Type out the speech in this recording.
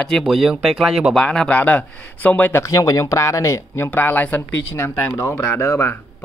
ជាងព្រោះយើងពេលខ្លះយើងពិបាកណា brother។ សូម្បីតែខ្ញុំក៏ខ្ញុំប្រើដែរនេះខ្ញុំប្រើ license 2ឆ្នាំតែម្ដង brother បាទ។